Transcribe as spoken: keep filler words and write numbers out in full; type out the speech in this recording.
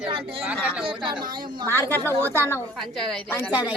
మార్కెట్లో పోతాను పంచాయతీ.